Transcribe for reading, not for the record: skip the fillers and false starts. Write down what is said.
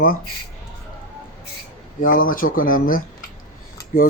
Yağlama çok önemli.